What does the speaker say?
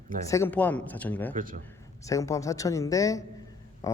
네. 세금 포함 4천인가요? 그렇죠. 세금 포함 4천인데.